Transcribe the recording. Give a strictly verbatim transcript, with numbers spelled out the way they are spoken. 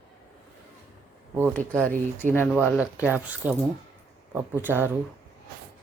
బోటి కర్రీ, తినని వాళ్ళ క్యాప్సికము, పప్పుచారు.